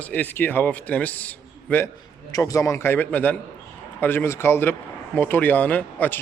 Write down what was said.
Eski hava filtremiz ve çok zaman kaybetmeden aracımızı kaldırıp motor yağını açacağız.